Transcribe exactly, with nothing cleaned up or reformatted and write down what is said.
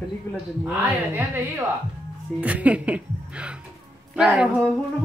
Películas de miedo. Ay, ¿de dónde iba? Sí. Ay. Pero uno.